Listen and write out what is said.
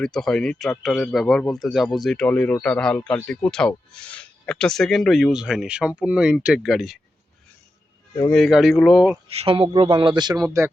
হয়নি। ট্রাক্টরের ব্যবহার বলতে যা বুঝি, টলি, রোটার, হাল, কাল্টি কোথাও একটা সেকেন্ডও ইউজ হয়নি, সম্পূর্ণ ইনটেক গাড়ি। এবং এই গাড়িগুলো সমগ্র বাংলাদেশের মধ্যে।